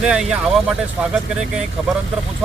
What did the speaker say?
અહીંયા આવવા માટે સ્વાગત કરીએ કે અહીં ખબર અંતર પૂછવા.